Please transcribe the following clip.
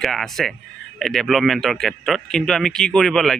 আছে ডেভেলপমেণ্টৰ ক্ষেত্ৰত, কিন্তু আমি কি কৰিব লাগিব?